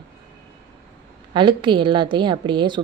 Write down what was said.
அழுக்கு எல்லாத்தையும் அப்படியே.